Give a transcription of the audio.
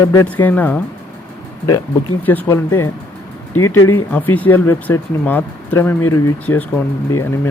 అప్డేట్స్కైనా అంటే బుకింగ్ చేసుకోవాలంటే TTD official వెబ్సైట్ని మాత్రమే మీరు యూజ్ చేసుకోండి అని.